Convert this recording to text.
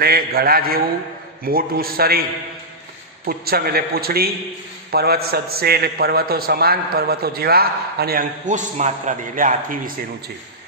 ગળા જેવું મોટું શરીર, પુચ્છમ એટલે પૂંછડી, પર્વત સદસે એટલે પર્વતો સમાન, પર્વતો જેવા, અને અંકુશ માત્રા દે એટલે હાથી વિશેનું છે.